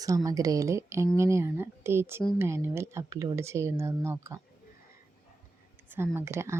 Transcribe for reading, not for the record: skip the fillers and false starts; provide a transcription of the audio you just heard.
സമഗ്രയിൽ എങ്ങനെയാണ് teaching manual upload ചെയ്യുന്നതെന്ന് നോക്കാം. സമഗ്ര.